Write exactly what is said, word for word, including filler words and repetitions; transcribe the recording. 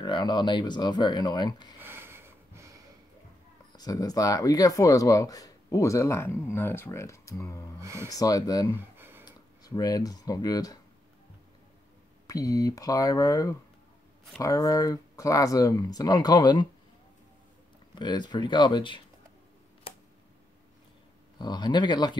Around our neighbours are very annoying. So there's that. Well, you get foil as well. Oh, is it a land? No, it's red. Oh, I got excited then. It's red. It's not good. P Pyro. Pyroclasm. It's an uncommon, but it's pretty garbage. Oh, I never get lucky.